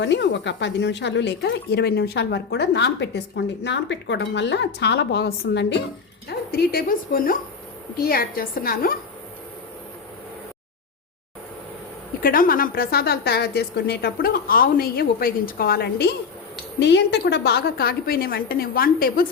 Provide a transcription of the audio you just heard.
ఒక 10 నిమిషాలు లేక 20 నిమిషాల వరకు కూడా నానపెట్టేసుకోండి. నానపెట్టుకోవడం వల్ల చాలా బాగా వస్తుందండి. 3 table spoon ghee add చేస్తున్నాను. ఇక్కడ మనం ప్రసాదాలు తయారు చేసుకునేటప్పుడు ఆవు నెయ్యి ఉపయోగించుకోవాలండి. నెయ్యి అంతా కూడా బాగా కాగిపోయిన వెంటనే 1 టేబుల్